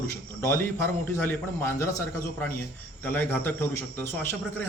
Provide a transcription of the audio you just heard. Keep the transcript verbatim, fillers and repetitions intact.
शकतं. डॉली फार मोठी झाली, पण मांजरासारखा जो प्राणी आहे त्याला हे घातक ठरू शकतं. सो अशा प्रकारे.